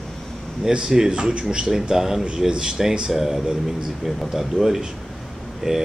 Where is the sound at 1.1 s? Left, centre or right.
Right.